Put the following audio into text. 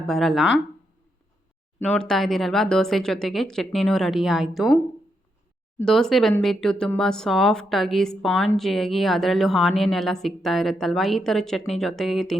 ಬರಲ್ಲ. ನೋಡ್ತಾ ಇದ್ದೀರಲ್ವ, ದೋಸೆ ಜೊತೆಗೆ ಚಟ್ನಿನೂ ರೆಡಿ ಆಯಿತು. ದೋಸೆ ಬಂದುಬಿಟ್ಟು ತುಂಬ ಸಾಫ್ಟಾಗಿ, ಸ್ಪಾಂಜಿಯಾಗಿ, ಅದರಲ್ಲೂ ಆನಿಯನ್ ಎಲ್ಲ ಸಿಗ್ತಾ ಇರುತ್ತಲ್ವ, ಈ ಥರ ಚಟ್ನಿ ಜೊತೆಗೆ.